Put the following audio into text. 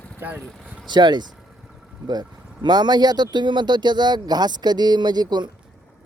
40. 40. बर मामा, ही आता तुम्ही म्हणता त्याचा घास कधी म्हणजे कोण?